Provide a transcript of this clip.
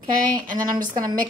Okay, and then I'm just going to mix.